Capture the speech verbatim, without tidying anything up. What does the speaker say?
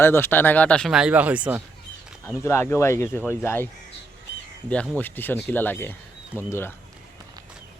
সাড়ে দশটা এগারোটার সময় আইবা হইছন, আমি তোরা আগেও আই গেছি, হই যাই দেখমু স্টেশন কিলা লাগে বন্ধুরা।